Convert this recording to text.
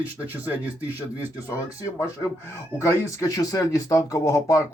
Чисельність 1247 машин, українська чисельність танкового парку.